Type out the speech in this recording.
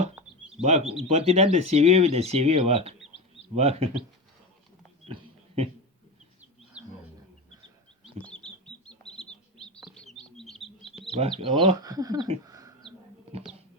Bak patiden de seviyor bir de seviyor bak. Bak. Bak oh.